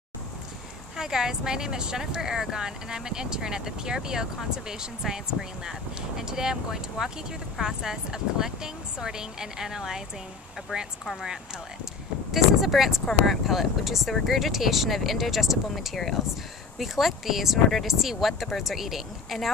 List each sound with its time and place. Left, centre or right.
0.9 s a woman's voice: centre
11.1 s speech: centre